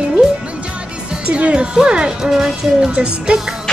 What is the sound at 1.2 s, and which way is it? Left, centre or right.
Speech, right.